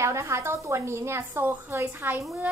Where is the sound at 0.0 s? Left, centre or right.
Right.